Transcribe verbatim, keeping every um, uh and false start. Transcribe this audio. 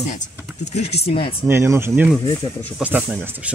Снять. Тут крышка снимается. Не, не нужно, не нужно, я тебя прошу, поставь на место. Все.